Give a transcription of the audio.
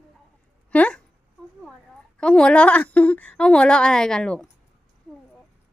ฮะ เขาหัวเราะ เขาหัวเราะอะไรกันลูก